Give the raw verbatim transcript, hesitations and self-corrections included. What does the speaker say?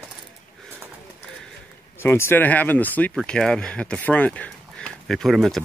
So instead of having the sleeper cab at the front, they put them at the